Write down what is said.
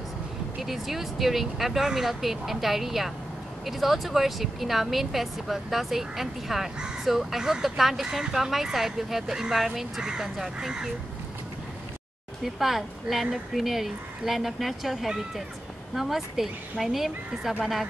It is used during abdominal pain and diarrhea. It is also worshipped in our main festival, Dashain and Tihar. So I hope the plantation from my side will help the environment to be conserved. Thank you. Nepal, land of greenery, land of natural habitats. Namaste, my name is Abana.